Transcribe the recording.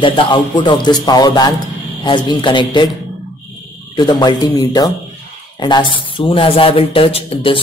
That the output of this power bank has been connected to the multimeter, and as soon as I will touch this